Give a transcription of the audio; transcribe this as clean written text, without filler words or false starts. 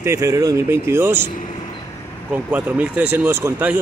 De febrero de 2022, con 4.013 nuevos contagios.